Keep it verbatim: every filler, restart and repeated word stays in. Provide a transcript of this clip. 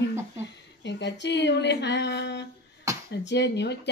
Cái chi li ha, chia nhiều.